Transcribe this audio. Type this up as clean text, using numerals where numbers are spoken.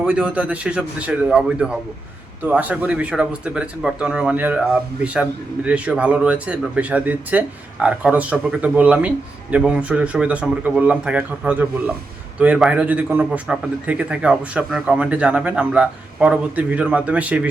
অবৈধ হতে হয় সেসব দেশের অবৈধ হব। তো আশা করি বিষয়টা বুঝতে পেরেছেন। বর্তমানে রোমানিয়ার ভিসা রেশিও ভালো রয়েছে, ভিসা দিচ্ছে, আর খরচ সম্পর্কে তো বললামই এবং সুযোগ সুবিধা সম্পর্কে বললাম, থাকা খরচও বললাম। তো এর বাইরেও যদি কোনো প্রশ্ন আপনাদের থেকে থাকে অবশ্যই আপনারা কমেন্টে জানাবেন, আমরা পরবর্তী ভিডিওর মাধ্যমে সেই।